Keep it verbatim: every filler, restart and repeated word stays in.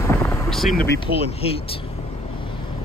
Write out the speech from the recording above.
We seem to be pulling heat.